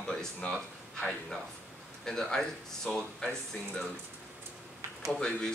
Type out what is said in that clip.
Is not high enough. And I think the probably we